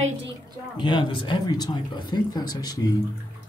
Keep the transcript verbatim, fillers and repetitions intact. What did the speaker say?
Deep down. Yeah, there's every type. I think that's actually.